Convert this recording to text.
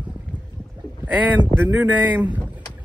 And the new name.